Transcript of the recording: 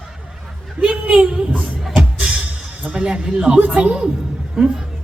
นิดนึง แล้วไปแลบลิ้นหลอก พูดเขา จริง